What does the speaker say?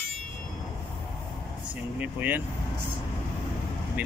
Assembly po yan.